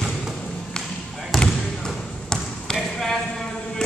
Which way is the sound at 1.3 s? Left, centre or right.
Centre.